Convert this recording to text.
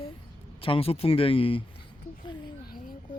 장수풍뎅이. 장수풍뎅이 아니고요.